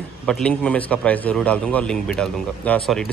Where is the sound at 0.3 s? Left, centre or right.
Centre.